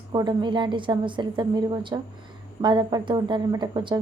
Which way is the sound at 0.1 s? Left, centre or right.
Centre.